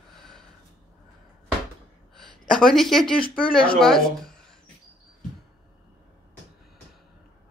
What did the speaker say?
Aber nicht in die Spüle schmeißen.